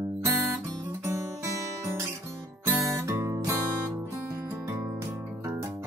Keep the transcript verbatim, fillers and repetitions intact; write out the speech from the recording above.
(no speech)